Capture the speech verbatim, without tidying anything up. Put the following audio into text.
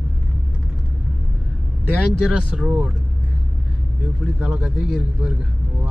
Dangerous road எப்படி தலை கத்திரிக்கை இருக்கு பாருங்க.